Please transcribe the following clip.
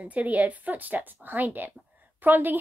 Until he heard footsteps behind him, prompting